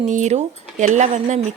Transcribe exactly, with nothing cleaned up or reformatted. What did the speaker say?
ನೀರು ಎಲ್ಲವನ್ನು ಮಿಕ್ಸ್.